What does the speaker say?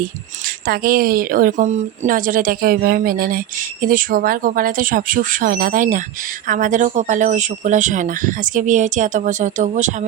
তাকে ওরকম নজরে দেখে, ওইভাবে মেনে নেয়। কিন্তু সবার কপালে তো সব সুখ সয় না, তাই না? আমাদেরও কপালে ওই সুখগুলো সয় না। আজকে বিয়ে হয়েছে এত বছর, তবুও স্বামী।